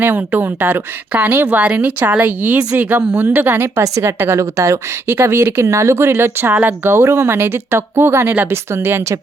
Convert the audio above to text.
ఉంటూ ఉంటారు. కానీ వారిని చాలా ఈజీగా ముందుగానే పసిగట్టగలుగుతారు. ఇక వీరికి నలుగురిలో చాలా గౌరవం అనేది తక్కువగానే లభిస్తుంది అని చెప్పి.